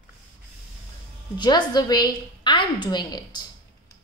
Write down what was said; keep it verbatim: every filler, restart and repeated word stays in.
Just the way I'm doing it.